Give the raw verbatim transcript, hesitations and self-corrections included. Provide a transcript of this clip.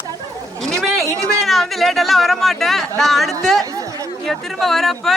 இனிமே இனிமே நான் வந்து லேட்டெல்லாம் வர மாட்டேன். நான் அடுத்து இங்க திரும்ப வரப்ப.